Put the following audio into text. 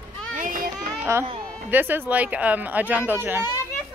This is like a jungle gym.